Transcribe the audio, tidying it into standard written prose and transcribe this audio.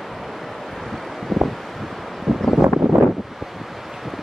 (no speech)